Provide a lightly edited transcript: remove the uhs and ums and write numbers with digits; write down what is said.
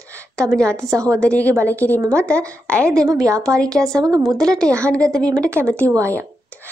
තම ඥාති සහෝදරියගේ බලකිරීම මත ඇයද එම ව්‍යාපාරිකයා සමග මුදලට යහන්ගත වීමට කැමැති වූවාය.